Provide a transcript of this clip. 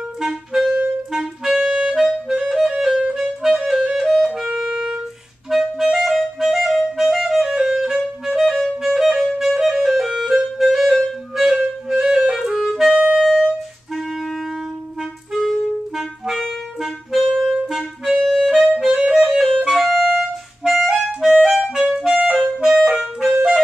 (no speech)